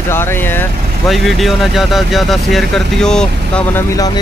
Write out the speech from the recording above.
जा रहे हैं भाई। वीडियो ना ज़्यादा से ज़्यादा शेयर कर दियो, तब ना मिलांगे।